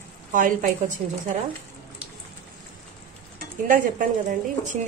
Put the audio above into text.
Oil పైకి వచ్చింది చూసారా. ఇందాక చెప్పాను కదండి, చింది.